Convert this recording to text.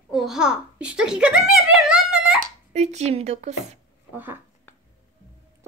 Oha. 3 dakikada mı yapıyorum lan bunu? 3.29. Oha.